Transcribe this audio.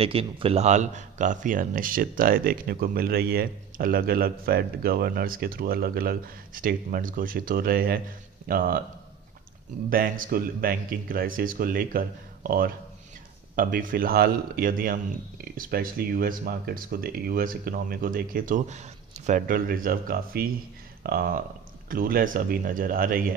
लेकिन फ़िलहाल काफ़ी अनिश्चितताएं देखने को मिल रही है। अलग अलग फेड गवर्नर्स के थ्रू अलग अलग स्टेटमेंट्स घोषित हो रहे हैं बैंक्स को, बैंकिंग क्राइसिस को लेकर। और अभी फ़िलहाल यदि हम specially US markets को, यूएस इकोनॉमी को देखें तो फेडरल रिजर्व काफ़ी क्लूलेस अभी नज़र आ रही है।